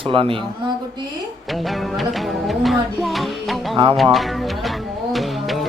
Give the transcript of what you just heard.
சொல்லலாம் நீ. அம்மா குட்டி மேல கோவமாடி. ஆமாம். மேல கோவமா.